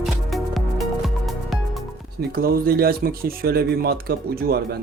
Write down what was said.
Şimdi kılavuz deliği açmak için şöyle bir matkap ucu var bende.